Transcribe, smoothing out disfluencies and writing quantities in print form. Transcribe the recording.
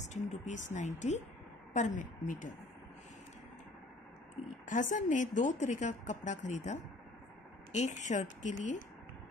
Him ₹90 per meter. Hasan ने दो तरह का कपड़ा खरीदा, एक शर्ट के लिए।